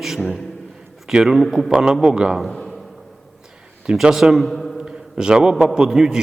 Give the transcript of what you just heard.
W kierunku Pana Boga. Tymczasem żałoba po dniu.